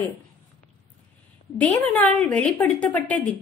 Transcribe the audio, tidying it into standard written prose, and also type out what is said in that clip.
தேவனால் வெளிப்படுத்தப்பட்ட